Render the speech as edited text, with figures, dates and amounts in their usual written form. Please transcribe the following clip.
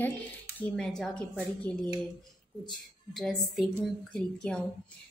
कि मैं जाके परी के लिए कुछ ड्रेस देखूं, खरीद के आऊँ।